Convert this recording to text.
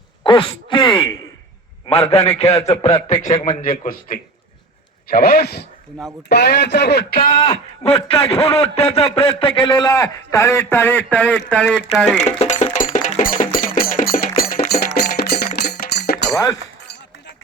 कुस्ती मर्दानी खेळाचं प्रात्यक्षिक म्हणजे कुस्ती. शाबास. पुन्हा गुटला. पायाचा गोट्टा गोट्टा घेऊन उठण्याचा प्रयत्न केलेला आहे. टाळी टाळी टाळी टाळी टाळी. शाबास.